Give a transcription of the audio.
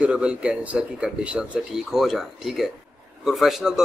Curable cancer की condition से ठीक हो जाए, ठीक है। प्रोफेशनल।